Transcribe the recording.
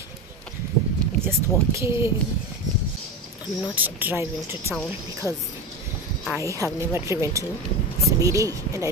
I'm just walking. I'm not driving to town because I have never driven to CBD and I